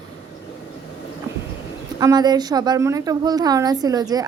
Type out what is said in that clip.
আমাদের সবার মনে একটা ভুল ধারণা ছিল যে